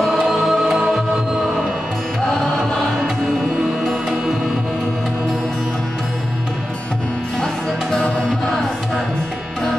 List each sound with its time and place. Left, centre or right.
0.0 s music: centre